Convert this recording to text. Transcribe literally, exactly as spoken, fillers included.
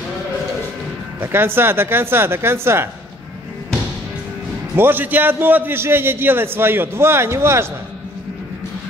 До конца, до конца, до конца. Можете одно движение делать свое, два, неважно.